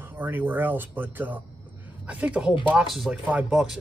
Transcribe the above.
or anywhere else, but I think the whole box is like $5.